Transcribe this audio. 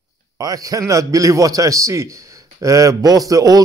I cannot believe what I see. Both the old